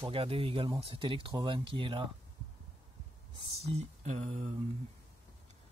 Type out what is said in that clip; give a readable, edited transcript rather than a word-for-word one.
Regardez également cette électrovanne qui est là. Si.